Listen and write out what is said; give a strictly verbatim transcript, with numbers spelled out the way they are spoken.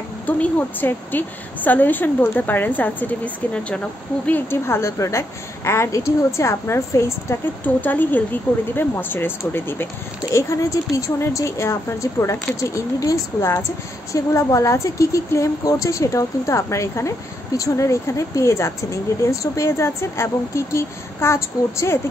একদমই হচ্ছে একটি সলিউশন বলতে পারেন সেন্সিটিভ স্কিনের জন্য, খুবই একটি ভালো প্রোডাক্ট। অ্যান্ড এটি হচ্ছে আপনার ফেসটাকে টোটালি হেলদি করে দিবে, ময়শ্চারাইজ করে দিবে। তো এখানে যে পিছনের যে আপনার যে প্রোডাক্টের যে ইনগ্রিডিয়েন্টসগুলো আছে সেগুলো বলা আছে, কি কি ক্লেম করছে সেটাও কিন্তু আপনার এখানে পিছনের এখানে পেয়ে যাচ্ছেন, ইনগ্রিডিয়েন্টসও পেয়ে যাচ্ছেন এবং কি কি কাজ করছে এতে।